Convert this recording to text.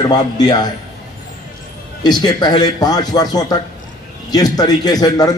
आशीर्वाद दिया है। इसके पहले 5 वर्षों तक जिस तरीके से नरेंद्र।